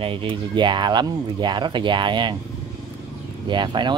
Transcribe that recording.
Này thì già lắm, già rất là già nha. Già phải nói.